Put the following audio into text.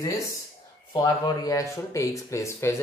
Forward reaction takes place.